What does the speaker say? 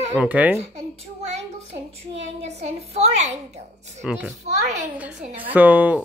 Okay. And two angles and three angles and four angles. Okay. There's four angles in a So.